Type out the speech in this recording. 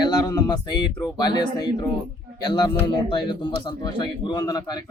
ಎಲ್ಲರೂ ನಮ್ಮ ಸ್ನೇಹಿತರು, ಬಾಲ್ಯ ಸ್ನೇಹಿತರು ಎಲ್ಲರನ್ನೂ ನೋಡ್ತಾ ಇದ್ರೆ ತುಂಬಾ ಸಂತೋಷವಾಗಿ ಗುರುವಂದನಾ ಕಾರ್ಯಕ್ರಮ.